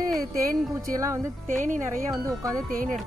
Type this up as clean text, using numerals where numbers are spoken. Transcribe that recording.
தேன் பூச்சியெல்லாம் வந்து தேனி நிறைய வந்து உட்காந்து தேன் எடுத்து.